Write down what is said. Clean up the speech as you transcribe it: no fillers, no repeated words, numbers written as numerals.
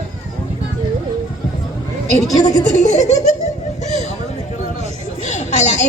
എനിക്കതൊക്കെ തന്നെ. അല്ല.